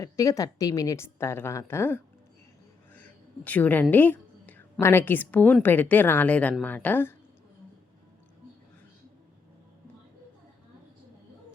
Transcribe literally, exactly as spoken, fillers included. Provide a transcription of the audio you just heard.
కరెక్ట్గా thirty minutes తర్వాత చూడండి, మనకి స్పూన్ పెడితే రాలేదన్నమాట.